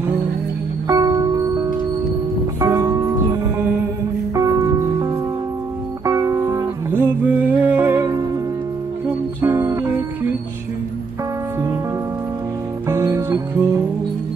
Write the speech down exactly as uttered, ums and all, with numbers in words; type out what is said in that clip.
From the lover, come to the kitchen floor. Eyes are cold.